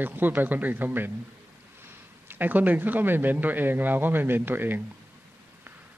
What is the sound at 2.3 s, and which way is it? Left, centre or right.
A man's voice, right.